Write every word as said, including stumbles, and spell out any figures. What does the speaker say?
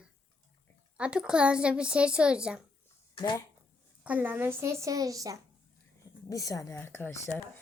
Abi kulağına bir şey söyleyeceğim. Ne? Kulağına bir şey söyleyeceğim. Bir saniye arkadaşlar.